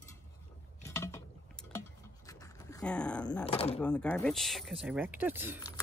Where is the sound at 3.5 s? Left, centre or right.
Centre.